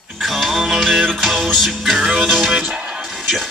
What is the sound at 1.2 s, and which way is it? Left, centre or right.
Music, centre.